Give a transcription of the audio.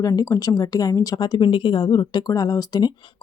చూడండి, కొంచెం గట్టిగా, I mean chapati పిండికే కాదు రొట్టెకి కూడా అలా వస్తేనే.